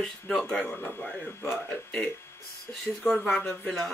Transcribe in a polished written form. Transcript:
She's not going on Love Island, but she's gone round a villa.